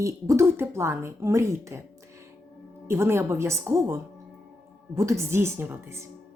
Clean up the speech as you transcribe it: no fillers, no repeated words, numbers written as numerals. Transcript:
І будуйте плани, мрійте, і вони обов'язково будуть здійснюватись.